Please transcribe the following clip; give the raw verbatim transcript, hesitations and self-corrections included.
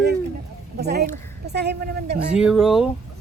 Basahin mo, basahin mo naman daw. Zero.